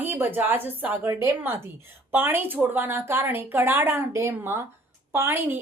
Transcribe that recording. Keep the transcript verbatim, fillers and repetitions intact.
બજાજ સાગર ડેમમાંથી પાણી છોડવાના કારણે કડાણા ડેમમાં પાણીની.